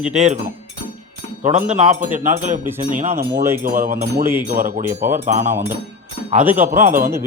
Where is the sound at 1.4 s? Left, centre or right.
Right.